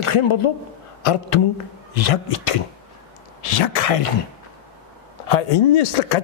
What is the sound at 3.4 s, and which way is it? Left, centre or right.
Speech, left.